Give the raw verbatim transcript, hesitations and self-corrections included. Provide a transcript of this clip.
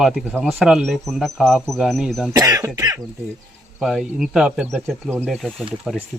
పాతిక సంవత్సరాలు లేకుండా కాపు కానీ ఇదంతా వచ్చేటటువంటి ప- ఇంత పెద్ద చెట్లు ఉండేటటువంటి పరిస్థితి.